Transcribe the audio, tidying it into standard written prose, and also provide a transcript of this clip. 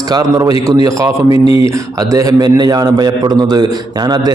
നിർവഹിക്കുന്നു. യഖാഫു മിന്നി, അദ്ദേഹം എന്നെയാണ് ഭയപ്പെടുന്നത്. ഞാൻ അദ്ദേഹം.